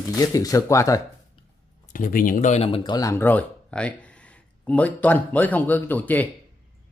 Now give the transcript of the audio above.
Chỉ giới thiệu sơ qua thôi, vì những đôi này mình có làm rồi. Đấy, mới toanh, mới không có cái chỗ chê.